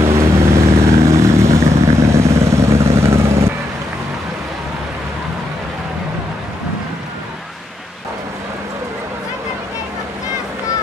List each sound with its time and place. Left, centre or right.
0.0 s vehicle: right